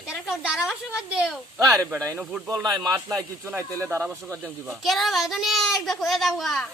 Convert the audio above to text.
তারা কেউ ধারাভাষ্যকার দেও। আরে বেটা, এনো ফুটবল নাই, মাঠ নাই, কিছু নাই, তাহলে ধারাভাষ্যকার দেম কিবা? কেরালা ভাই তো একবার হয়ে যাও।